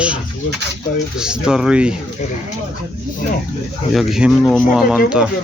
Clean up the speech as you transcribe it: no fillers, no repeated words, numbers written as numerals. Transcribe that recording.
Старий, як гімно мамонта.